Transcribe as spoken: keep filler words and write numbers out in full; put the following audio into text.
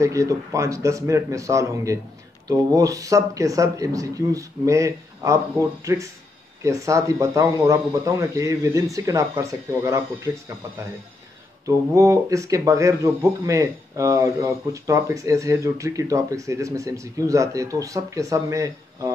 कि ये तो पाँच दस मिनट में सॉल्व होंगे। तो वो सब के सब एम सी क्यूज़ में आपको ट्रिक्स के साथ ही बताऊंगा और आपको बताऊंगा कि ये with in second आप कर सकते हो अगर आपको ट्रिक्स का पता है। तो वो इसके बगैर जो बुक में आ, कुछ टॉपिक्स ऐसे हैं जो ट्रिकी टॉपिक्स है जिसमें से एम सी क्यूज़ आते हैं, तो सब के सब मैं।